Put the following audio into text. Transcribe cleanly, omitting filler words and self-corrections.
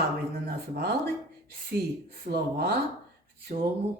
Правильно назвали всі слова в цьому.